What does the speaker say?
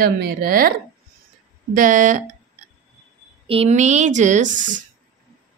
The mirror, the image is.